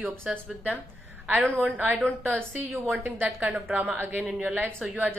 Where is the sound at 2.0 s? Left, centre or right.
Right.